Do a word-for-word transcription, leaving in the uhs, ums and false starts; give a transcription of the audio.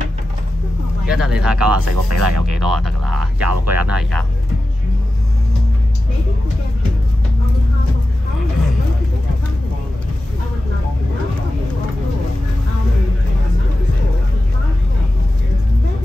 而家陣你睇下九十四個比例有幾多就得㗎啦嚇，廿六個人啦而家。 Ladies and gentlemen, on behalf of Kowloon Motor Bus Company, I would like to welcome you on board our route ninety-four to Tai Ping.